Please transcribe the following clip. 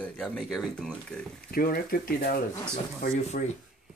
Y'all make everything look good. $250 for you free.